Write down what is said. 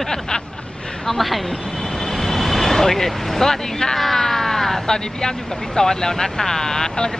เอาใหม่ โอเค สวัสดีค่ะ ตอนนี้พี่อ้ำอยู่กับพี่จอร์ดแล้วนะคะกำลังจะ